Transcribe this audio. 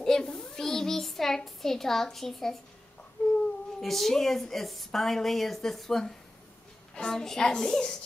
If Phoebe starts to talk, she says, cool. Is she as smiley as this one? At least.